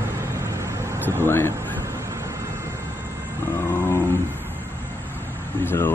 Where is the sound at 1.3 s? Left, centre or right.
Left.